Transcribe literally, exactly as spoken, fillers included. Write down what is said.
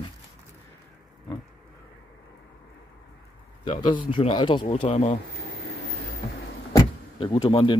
Ja, das ist ein schöner Alltagsoldtimer. Der gute Mann, den